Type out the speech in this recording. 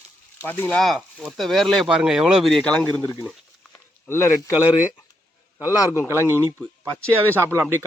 பார்த்தீங்களா, ஒத்த வேர்லேயே பாருங்கள் எவ்வளோ பெரிய கிழங்கு இருந்திருக்குன்னு. நல்ல ரெட் கலரு, நல்லா இருக்கும் கிழங்கு, இனிப்பு. பச்சையாகவே சாப்பிடலாம் அப்படியே.